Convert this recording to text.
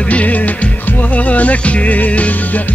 بێ خوا نەکردە.